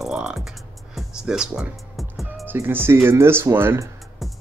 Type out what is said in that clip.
Lock. It's this one. So you can see in this one,